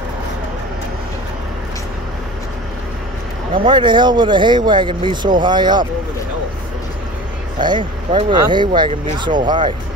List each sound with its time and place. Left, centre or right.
3.5 s speech: centre
7.6 s speech: centre